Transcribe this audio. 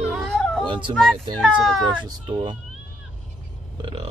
Wasn't too many things in the grocery store. But